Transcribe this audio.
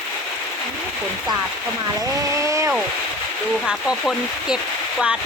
ฝนสาดเข้ามาแล้ว ดูค่ะ พอพลเก็บกวาด